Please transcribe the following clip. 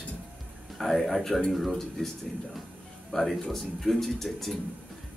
I actually wrote this thing down, but it was in 2013.